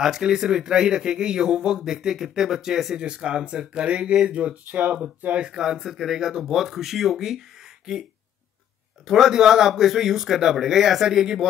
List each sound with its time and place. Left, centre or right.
0.0 s speech: centre
9.0 s speech: centre